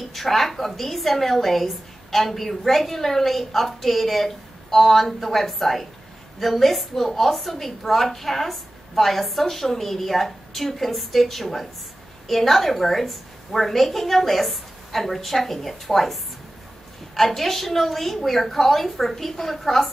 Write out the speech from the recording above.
Track of these MLAs and be regularly updated on the website. The list will also be broadcast via social media to constituents. In other words, we're making a list and we're checking it twice. Additionally, we are calling for people across